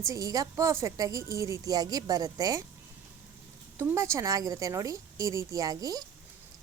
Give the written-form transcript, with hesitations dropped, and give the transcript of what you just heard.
ಈಗ ಪರ್ಫೆಕ್ಟಾಗಿ ಈ ರೀತಿಯಾಗಿ ಬರುತ್ತೆ. ತುಂಬ ಚೆನ್ನಾಗಿರುತ್ತೆ ನೋಡಿ ಈ ರೀತಿಯಾಗಿ.